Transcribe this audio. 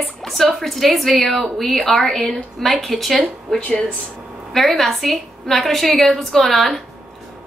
So for today's video, we are in my kitchen, which is very messy. I'm not going to show you guys what's going on.